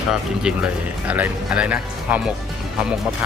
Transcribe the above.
ชอบจริง ๆ เลยอะไรอะไรนะห่อหมกห่อหมกมะพร้าว